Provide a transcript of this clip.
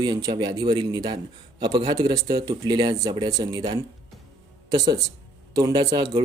यांच्या व्याधीवरील निदान, अपघातग्रस्त तुटलेल्या जबड्याचं निदान, तसंच तोंडाचा गळू.